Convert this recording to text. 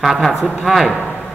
ค่าธาตุสุดท้าย